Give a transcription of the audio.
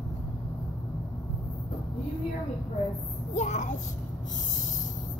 Do you hear me, Chris? Yes.